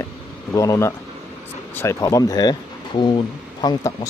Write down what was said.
Guanglouna sei phau bam the. Phu phang tak mak.